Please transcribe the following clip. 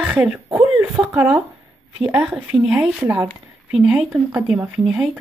آخر كل فقرة، في نهاية العرض، في نهاية المقدمة، في نهاية.